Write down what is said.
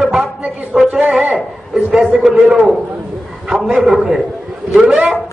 बांटने की सोच रहे हैं, इस पैसे को ले लो, हम नहीं रोक रहे, ले लो।